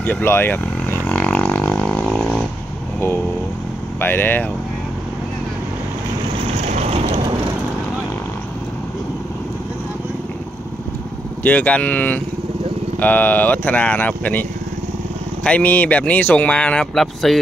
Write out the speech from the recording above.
เรียบร้อยครับนี่ โอ้โห ไปแล้ว เจอกัน วัฒนานะครับคันนี้ ใครมีแบบนี้ส่งมานะครับรับซื้อ